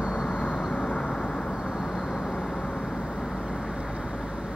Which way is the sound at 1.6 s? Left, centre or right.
Centre.